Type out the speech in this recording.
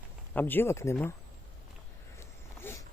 А бджілок нема.